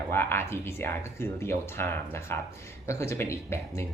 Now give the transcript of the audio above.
ว่า RT-PCR ก็คือ real time นะครับ ก็คือจะเป็นอีกแบบหนึ่ง